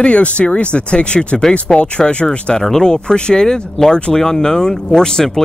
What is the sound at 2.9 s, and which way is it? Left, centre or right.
Speech, left.